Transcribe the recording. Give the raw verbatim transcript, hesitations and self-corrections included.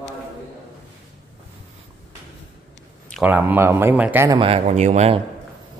Còn làm mấy cái nữa mà còn nhiều mà.